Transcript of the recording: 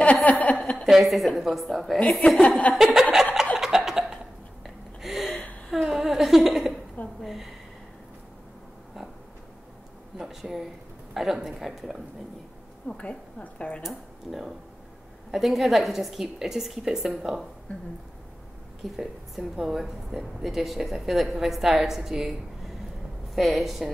Thursdays at the post office. Lovely. But I'm not sure. I don't think I'd put it on the menu. Okay, that's fair enough. No. I think I'd like to just keep it simple. Keep it simple with the dishes. I feel like if I started to do fish and